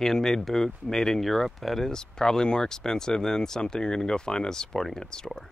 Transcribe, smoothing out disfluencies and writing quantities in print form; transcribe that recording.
Handmade boot, made in Europe, that is, probably more expensive than something you're going to go find at a sporting goods store.